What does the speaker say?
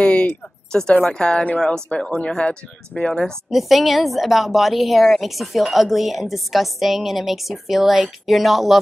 Just don't like hair anywhere else but on your head, to be honest. The thing is about body hair, it makes you feel ugly and disgusting, and it makes you feel like you're not loved.